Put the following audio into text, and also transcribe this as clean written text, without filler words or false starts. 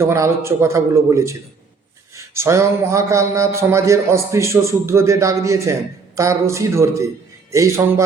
তখন আলোচ্য কথাগুলো বলেছিল। স্বয়ং মহাকালনাথ সমাজের অস্পৃশ্য শূদ্রদের ডাক দিয়েছেন তার রশি ধরতে। এই সংবাদ।